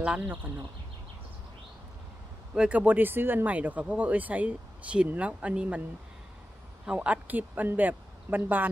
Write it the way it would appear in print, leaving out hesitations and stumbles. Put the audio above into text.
ลั่นเนาะค่ะเนาะ เอ้ยก็บ่ได้ซื้ออันใหม่ดอกค่ะ เพราะว่าเอ้ยใช้ชินแล้ว อันนี้มัน เฮาอัดคลิปอันแบบบานๆ